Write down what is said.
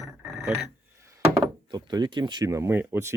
Так? Тобто, яким чином ми оці